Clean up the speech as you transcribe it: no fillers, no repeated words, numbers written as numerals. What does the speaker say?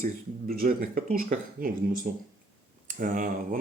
Цих бюджетних катушках, ну, відносно, вона.